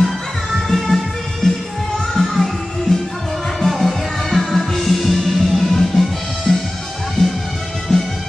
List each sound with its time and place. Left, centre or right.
0.7 s music: centre
7.9 s music: centre